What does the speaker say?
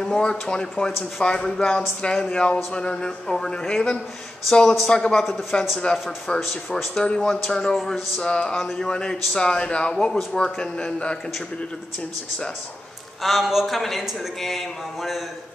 Moore, 20 points and 5 rebounds today in the Owls win over New Haven. So let's talk about the defensive effort first. You forced 31 turnovers on the UNH side. What was working and contributed to the team's success? Well, coming into the game, one of